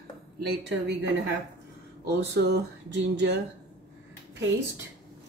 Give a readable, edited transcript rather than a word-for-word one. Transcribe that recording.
Later we're going to have also ginger paste.